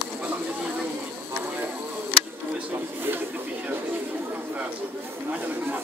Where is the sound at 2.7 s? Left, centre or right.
Right.